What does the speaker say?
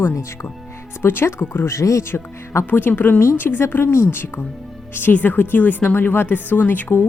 Сонечко. Спочатку кружечок, а потім промінчик за промінчиком. Ще й захотілось намалювати сонечко.